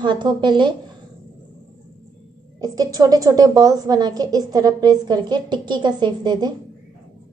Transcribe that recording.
हाथों पे ले, इसके छोटे छोटे बॉल्स बना के इस तरह प्रेस करके टिक्की का शेप दे दें।